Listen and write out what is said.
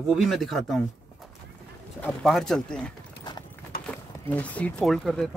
वो भी मैं दिखाता हूँ। अब बाहर चलते हैं, मैं सीट फोल्ड कर देता हूँ।